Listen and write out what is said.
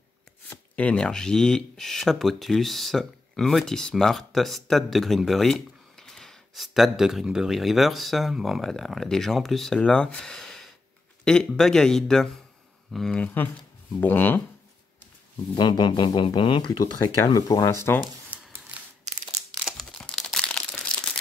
Énergie, Chapotus, Motismart, Stade de Greenbury, Stade de Greenbury Rivers, bon bah on l'a déjà en plus celle-là, et Bagaïd. Bon. Bon, plutôt très calme pour l'instant.